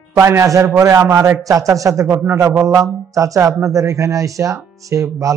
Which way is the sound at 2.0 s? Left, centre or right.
Right.